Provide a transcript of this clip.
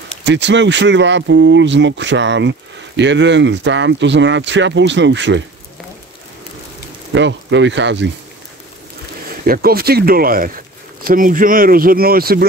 Teď jsme ušli 2,5 z Mokřan, jeden tam, to znamená 3,5 jsme ušli. Jo, to vychází. Jako v těch dolech se můžeme rozhodnout, jestli budeme